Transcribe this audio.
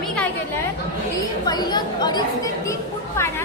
मी काय केलंय की पहिलं 2.5 ते 3 फूट पाण्यात.